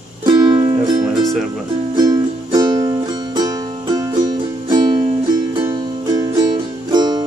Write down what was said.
F minor 7.